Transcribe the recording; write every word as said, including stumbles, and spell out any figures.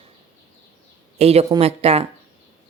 এই রকম একটা।